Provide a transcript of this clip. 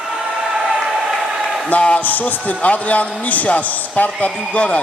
Na szóstym Adrian Misiarz, Sparta Biłgoraj.